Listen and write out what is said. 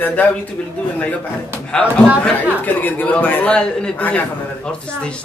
Daa YouTube laduubana iga baxday. Maxaa? Ciid kaligeed gabar baa. Wallahi inay Maxaa kaa khaldan? Horta stage.